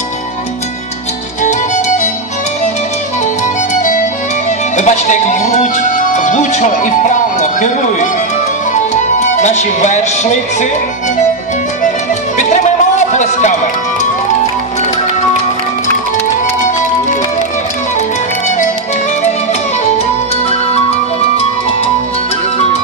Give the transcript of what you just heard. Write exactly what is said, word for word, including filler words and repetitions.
Ви бачите, як влуч, влучно і вправно керують наші вершниці. Підтримаємо оплесками.